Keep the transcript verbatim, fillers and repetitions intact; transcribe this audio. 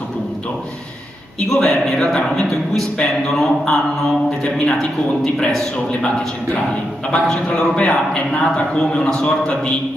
Punto. I governi in realtà nel momento in cui spendono hanno determinati conti presso le banche centrali. La Banca Centrale Europea è nata come una sorta di